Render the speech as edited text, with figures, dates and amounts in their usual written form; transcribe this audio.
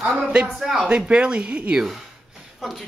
I'm going to pass out. They barely hit you. Fuck, dude,